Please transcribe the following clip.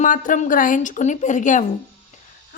మాత్రం గ్రహించుకుని పెరిగావు.